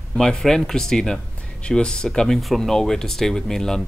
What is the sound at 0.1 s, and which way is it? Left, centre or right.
Speech, centre.